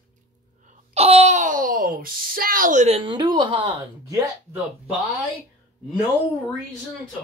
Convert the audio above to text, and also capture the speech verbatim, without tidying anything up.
Oh, Salad and Dullahan get the bye. No reason to